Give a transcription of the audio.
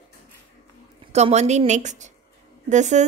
Come on the next. This is